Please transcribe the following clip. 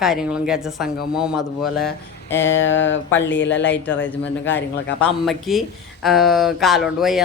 കാര്യങ്ങളും ഗജസംഗമവും അതുപോലെ പള്ളിയിലെ ലൈറ്റ് അറേഞ്ച്മെൻറ്റും കാര്യങ്ങളൊക്കെ. അപ്പോൾ അമ്മയ്ക്ക് കാലുകൊണ്ട് വയ്യ.